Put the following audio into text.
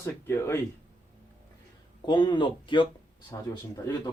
5개의 공록격 사주가 있습니다. 여기 또